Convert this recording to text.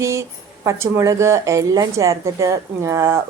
പച്ചമുളക് എല്ലാം ചേർത്തിട്ട്.